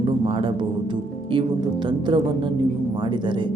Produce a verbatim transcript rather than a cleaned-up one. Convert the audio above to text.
ಮಾಡಬಹುದು. ಈ ಒಂದು ತಂತ್ರವನ್ನು ನೀವು ಮಾಡಿದರೆ.